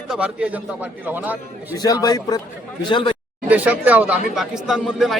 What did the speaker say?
भारतीय जनता पार्टीला होणार. विशालभाई, विशालभाई. देशातले आहोत आम्ही, पाकिस्तानमधले नाही.